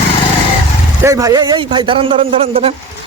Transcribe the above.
এই ভাই, এই ভাই, দাঁড়ান দাঁড়ান দাঁড়ান দাঁড়ান।